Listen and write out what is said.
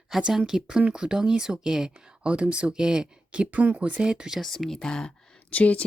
가장 깊은 구덩이 속에 어둠 속에 깊은 곳에 두셨습니다. 주의.